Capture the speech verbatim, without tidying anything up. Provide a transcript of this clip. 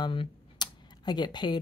Um, I get paid.